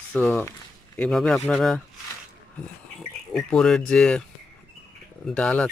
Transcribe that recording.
তো এভাবে আপনারা উপরের যে ডাল আছে।